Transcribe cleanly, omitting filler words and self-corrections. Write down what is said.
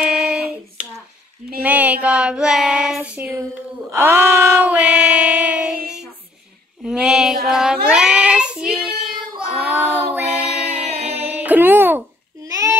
May God bless you always. May God bless you always. Kanu.